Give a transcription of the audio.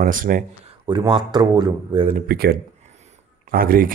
മനസ്സിനെ ഒരു മാത്ര പോലും വേദനിപ്പിക്കാൻ ആഗ്രഹിക്കുക.